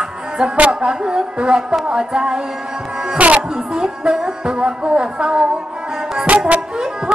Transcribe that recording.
จะบอกก็หื้อตั๋วป้อใจ๋ ข้อตี้ 10 เนื้อตั๋วกู้เฝ้า เศรษฐกิจพ